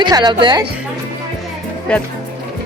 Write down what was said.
খারাপ দেখ।